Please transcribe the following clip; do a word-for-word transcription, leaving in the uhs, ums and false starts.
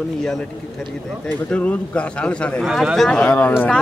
ఇవాళకి ఖరీదు అయితే ఒకటే రోజు.